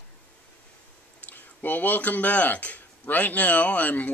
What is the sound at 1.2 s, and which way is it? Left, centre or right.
Speech, left.